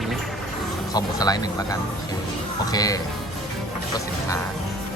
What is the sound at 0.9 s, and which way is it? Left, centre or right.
Speech, centre.